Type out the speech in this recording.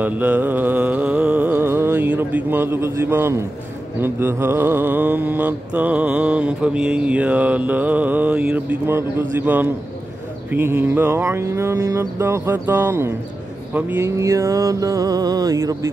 آلاء ربكما تكذبان؟ مدهامتان فبأي آلاء ربكما تكذبان؟ فيهما عينان نضاختان فبأي آلاء ربكما۔